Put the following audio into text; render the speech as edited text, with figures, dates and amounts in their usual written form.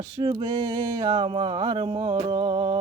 আসবে আমার মরণ।